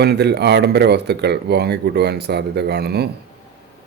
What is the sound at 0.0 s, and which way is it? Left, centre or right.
Speech, right.